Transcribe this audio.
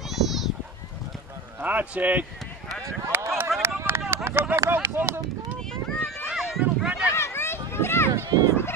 That's it. Go, go, go, go, go. Close him.